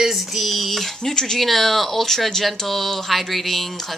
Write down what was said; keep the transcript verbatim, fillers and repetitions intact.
Is the Neutrogena Ultra Gentle Hydrating Cleanser.